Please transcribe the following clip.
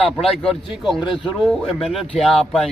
Apply କରିଛି କଂଗ୍ରେସରୁ MLA ଠିଆ ହେବା ପାଇଁ।